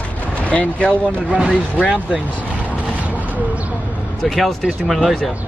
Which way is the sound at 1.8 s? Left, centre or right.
Right.